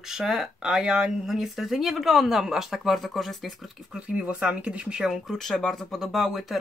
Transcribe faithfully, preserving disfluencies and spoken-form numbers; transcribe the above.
A ja no niestety nie wyglądam aż tak bardzo korzystnie z krótki, krótkimi włosami. Kiedyś mi się krótsze bardzo podobały, teraz.